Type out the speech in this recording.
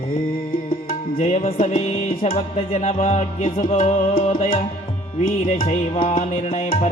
ಜಯ ಬಸವೇಶ ಭಕ್ತ ಜನ ಭಾಗ್ಯ ಶುಭೋದಯ ವೀರಶೈವ ನಿರ್ಣಯ.